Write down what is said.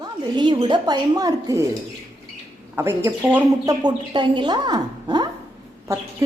வெளியே விட பயமாக இருக்குது. அவங்க போர் முட்டை போட்டுட்டாங்களா? 10.